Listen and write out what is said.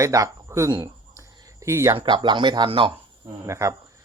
ดักผึ้ง ที่ยังกลับรังไม่ทันเนาะนะครับ